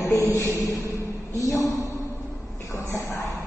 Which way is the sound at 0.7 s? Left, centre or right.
Left.